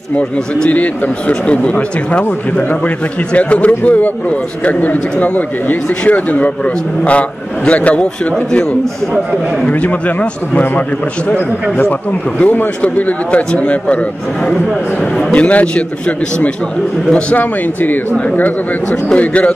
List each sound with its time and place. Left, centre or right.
0.7 s a man's voice: left
9.1 s speech: centre
9.7 s a man's voice: left
12.4 s a man's voice: left
15.1 s a man's voice: left
17.1 s a man's voice: left